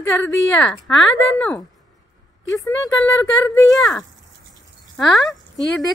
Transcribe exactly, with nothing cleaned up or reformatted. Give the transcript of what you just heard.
कर दिया? हाँ धनु, किसने कलर कर दिया? हाँ ये देख।